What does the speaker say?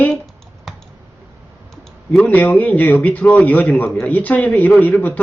요 내용이 이제 요 밑으로 이어지는 겁니다. 2020년 1월 1일부터.